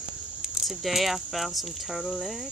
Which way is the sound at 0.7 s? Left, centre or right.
Centre.